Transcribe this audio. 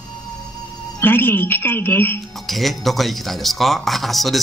バリへ行きたいです。 OK。どこへ行きたいですか？あ、そうです。